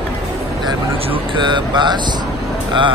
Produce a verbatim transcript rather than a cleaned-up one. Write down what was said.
Dan menuju ke bas. Uh,